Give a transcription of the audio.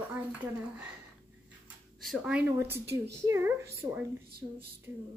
So I know what to do here. So I'm supposed to.